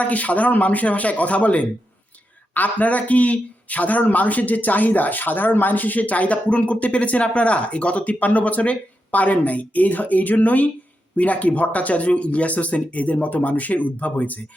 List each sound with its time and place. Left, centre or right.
0.0 s speech: left